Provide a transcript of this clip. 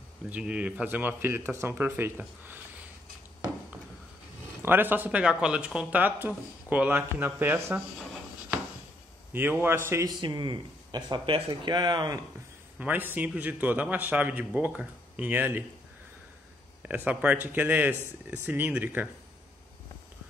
De fazer uma filetação perfeita. Agora é só você pegar a cola de contato, colar aqui na peça. E eu achei essa peça aqui é a mais simples de todas. É uma chave de boca em L. Essa parte aqui ela é cilíndrica.